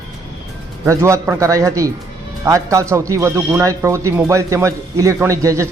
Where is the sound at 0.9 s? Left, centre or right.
Centre.